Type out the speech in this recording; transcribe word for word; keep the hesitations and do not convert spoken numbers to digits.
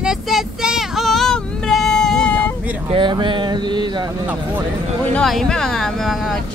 Es ese hombre? Que me diga. Uy, no, ahí me van a, me van a.